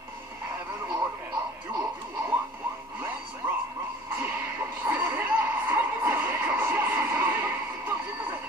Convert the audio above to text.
Heaven or hell. Duel 1. Let's rock.